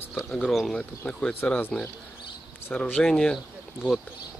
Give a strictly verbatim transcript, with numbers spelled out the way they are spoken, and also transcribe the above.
Огромная. Тут находятся разные сооружения. Вот.